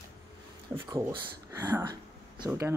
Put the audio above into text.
Of course. So we're going